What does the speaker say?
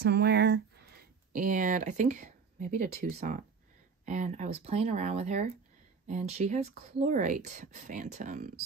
Somewhere, and I think maybe to Tucson. And I was playing around with her, and she has chlorite phantoms.